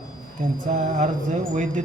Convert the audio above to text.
त्यांचा अर्ज वैध.